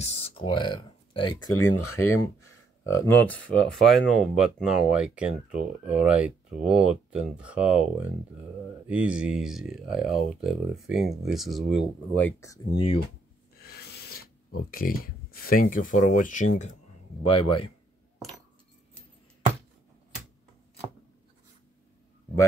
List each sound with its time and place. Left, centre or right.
0.0 s speech: left
13.7 s filing: left
14.6 s speech: left